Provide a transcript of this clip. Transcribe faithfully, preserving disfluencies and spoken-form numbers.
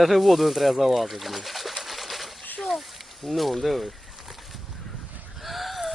Даже в воду не треба залазити, блін. Що? Ну, дивись.